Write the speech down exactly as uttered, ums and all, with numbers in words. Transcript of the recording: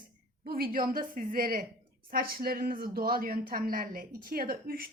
Bu videomda sizlere saçlarınızı doğal yöntemlerle iki ya da üç